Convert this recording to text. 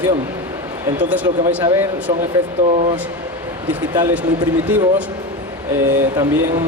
Entonces lo que vais a ver son efectos digitales muy primitivos, también.